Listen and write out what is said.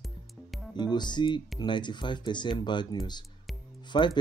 You go see 95% bad news. 5.